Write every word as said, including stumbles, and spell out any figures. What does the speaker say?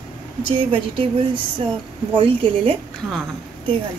जे vegetables boil केलेले हां ते घालते.